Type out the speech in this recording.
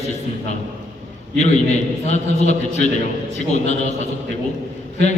수 있습니다. 이로 인해 이산화탄소가 배출되어 지구온난화가 가속되고 토양